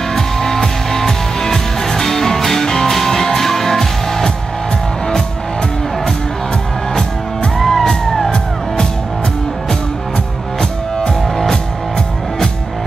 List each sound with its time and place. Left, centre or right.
0.1 s music: centre
7.5 s music: centre
10.6 s music: centre